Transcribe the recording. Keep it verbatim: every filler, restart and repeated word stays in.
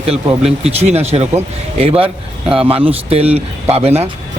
Problem কিছুই না সেরকম। এবার আহ, মানুষ তেল পাবে না।